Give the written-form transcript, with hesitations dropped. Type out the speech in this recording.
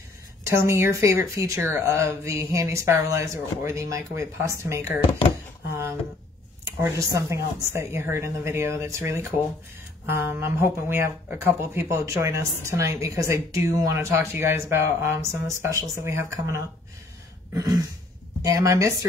Tell me your favorite feature of the Handy Spiralizer or the microwave pasta maker, or just something else that you heard in the video that's really cool. I'm hoping we have a couple of people join us tonight because I do want to talk to you guys about some of the specials that we have coming up. And my mystery.